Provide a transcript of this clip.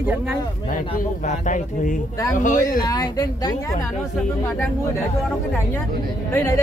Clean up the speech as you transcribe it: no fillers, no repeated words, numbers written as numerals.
Nhận ngay. Này cứ vào tay Thùy. Đang nuôi đây này, đây nhá là nó sợ mà đang nuôi để cho nó cái này nhá. Đây này.